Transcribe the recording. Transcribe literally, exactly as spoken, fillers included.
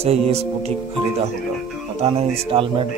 से ये स्कूटी को खरीदा होगा, पता नहीं इंस्टॉलमेंट।